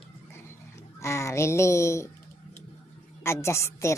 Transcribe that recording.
Relay adjuster.